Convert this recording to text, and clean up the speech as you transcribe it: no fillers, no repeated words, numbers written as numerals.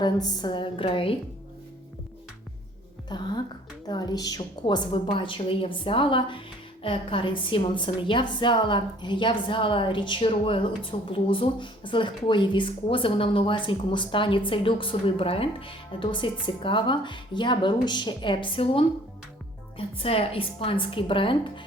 Грей. Так, далі що? COS ви бачили, я взяла. Карен Сімонсен я взяла. Я взяла Річі Роял оцю блузу з легкої віскози, вона в новесенькому стані, це люксовий бренд, досить цікава. Я беру ще Epsilon, це іспанський бренд.